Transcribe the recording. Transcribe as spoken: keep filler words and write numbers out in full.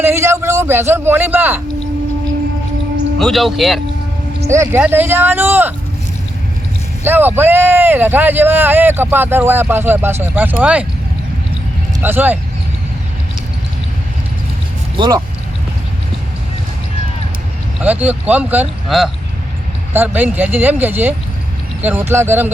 નહીં જાવ પેલું ભેંસો પોણી બા. હું જઉં ઘેર. એ ઘેર નહીં જવાનું. લે વભળે રખા જેવા એ કપાતર હોય. પાછો હોય, પાછો હોય, પાછો હોય, પાછો હોય. બોલો. હવે તું એક કામ કર. હા. તાર બહેન ઘેર જઈને એમ કહેજે કે રોટલા ગરમ.